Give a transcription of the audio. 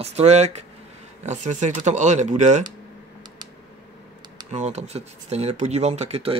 Nástrojek. Já si myslím, že to tam ale nebude. No, tam se stejně nepodívám, tak je to.